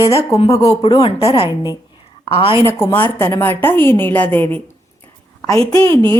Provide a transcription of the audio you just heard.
లేదా కుంభగోపుడు అంటారు ఆయన్ని. ఆయన కుమార్తె అనమాట ఈ నీలాదేవి. అయితే ఈ